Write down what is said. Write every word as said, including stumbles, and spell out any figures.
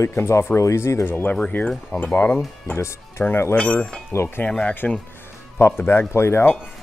It comes off real easy. There's a lever here on the bottom. You just turn that lever, a little cam action, pop the bag plate out.